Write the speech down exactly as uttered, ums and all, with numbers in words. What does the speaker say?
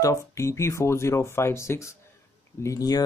Of T P four zero five six linear.